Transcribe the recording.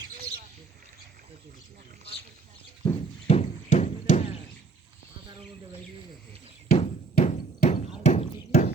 পাতার মধ্যে বেরিয়ে গেছে।